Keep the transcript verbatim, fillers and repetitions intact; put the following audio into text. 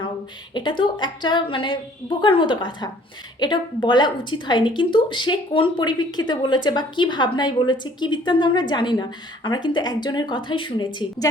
এটা তো একটা মানে বোকার মতো কথা, এটা বলা উচিত হয়নি। কিন্তু সে কোন পরিপ্রেক্ষিতে বলেছে বা কী ভাবনায় বলেছে, কী বৃত্তান্ত আমরা জানি না, আমরা কিন্তু একজনের কথাই শুনেছি।